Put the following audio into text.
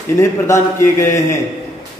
इन्हें प्रदान किए गए हैं।